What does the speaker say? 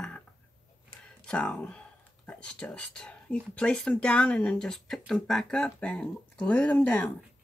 So that's just, you can place them down and then just pick them back up and glue them down.